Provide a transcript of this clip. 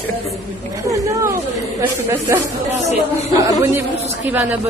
Oh non, moi, je fais pas ça. Abonnez-vous, souscrivez à un abonnement.